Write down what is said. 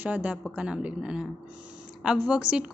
अध्यापक का नाम लिखना है। अब वर्कशीट।